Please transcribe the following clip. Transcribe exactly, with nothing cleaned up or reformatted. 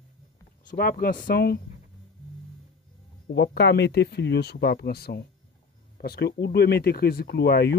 Si w pa pran san w, ou pap ka mete fil yo si w pa pran san w. Paske ou dwe mete krezi klou a.